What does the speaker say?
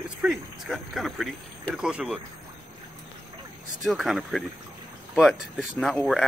It's pretty. It's kind of pretty. Get a closer look. Still kind of pretty. But this is not what we're